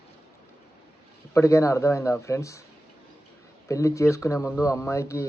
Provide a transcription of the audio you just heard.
ఇప్పటికైనా అర్థమైందా ఫ్రెండ్స్? పెళ్ళి చేసుకునే ముందు అమ్మాయికి.